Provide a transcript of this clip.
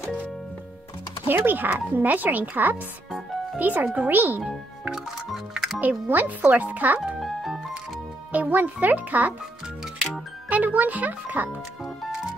Here we have measuring cups. These are green. A 1/4 cup, a 1/3 cup, and a 1/2 cup.